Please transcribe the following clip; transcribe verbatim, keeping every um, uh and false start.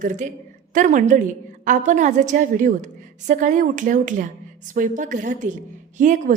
करते. तर मंडळी, आपण आजच्या व्हिडिओत सकाळी उठल्या उठल्या स्वयंपाकघरातील ही एक.